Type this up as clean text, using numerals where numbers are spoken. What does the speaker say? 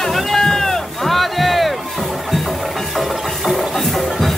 Mahadev.